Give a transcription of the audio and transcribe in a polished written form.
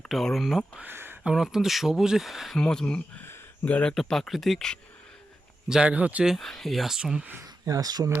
একটা অরণ্য এবং অত্যন্ত সবুজ গাঢ় একটা প্রাকৃতিক জায়গা হচ্ছে এই আশ্রম। এই আশ্রমে।